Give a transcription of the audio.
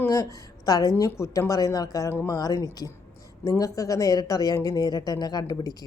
അങ്ങ് തഴഞ്ഞ് കുറ്റം പറയുന്ന ആൾക്കാരങ്ങ് മാറി നിൽക്കും. നിങ്ങൾക്കൊക്കെ നേരിട്ടറിയാമെങ്കിൽ നേരിട്ട് തന്നെ കണ്ടുപിടിക്കുക.